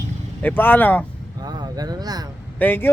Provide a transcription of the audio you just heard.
Eh, paano? Oo, ganun lang. Thank you.